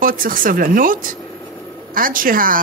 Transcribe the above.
פה צריך סבלנות עד.